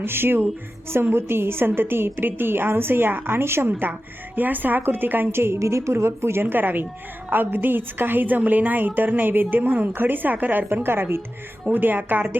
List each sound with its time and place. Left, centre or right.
0.0 s a woman's voice: right
4.4 s a woman's voice: right
5.3 s a woman's voice: right
10.8 s a woman's voice: right